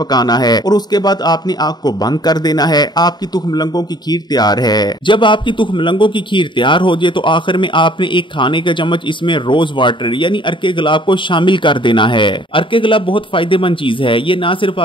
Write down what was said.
पकाना है और उसके बाद आपने आग को बंद कर देना है। आपकी तुख्म मलंगों की खीर तैयार है। जब आपकी तुख्म मलंगों की खीर तैयार हो जाए तो आखिर में आपने एक खाने का चम्मच इसमें रोज वाटर यानी अर्के गुलाब को शामिल कर देना है। अर्के गुलाब बहुत फायदेमंद चीज है। ये ना सिर्फ